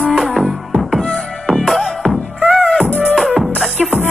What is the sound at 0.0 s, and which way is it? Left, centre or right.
Music, centre.